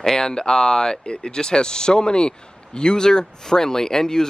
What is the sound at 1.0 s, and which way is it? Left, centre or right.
Speech, left.